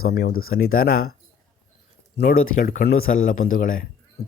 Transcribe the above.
ಸ್ವಾಮಿಯ ಒಂದು ಸನ್ನಿಧಾನ ನೋಡೋದಕ್ಕೆ ಎರಡು ಕಣ್ಣು ಸಾಲಲ್ಲ ಬಂಧುಗಳೇ.